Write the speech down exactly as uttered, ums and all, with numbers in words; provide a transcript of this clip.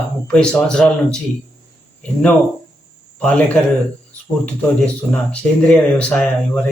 ముప్పై సంవత్సరాల నుంచి ఎన్నో పాలేకర్ స్ఫూర్తితో చేస్తున్న సేంద్రియ వ్యవసాయ యువ.